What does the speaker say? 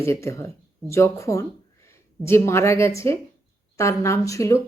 যেতে হয়। যখন যে মারা গেছে তার নাম ছিল।